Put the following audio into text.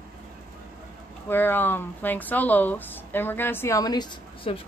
We're playing solos, and we're gonna see how many subscribers.